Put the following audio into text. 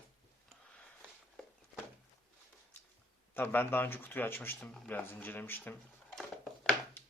Tabii ben daha önce kutuyu açmıştım, biraz incelemiştim.